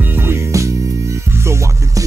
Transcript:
Real. So I continue.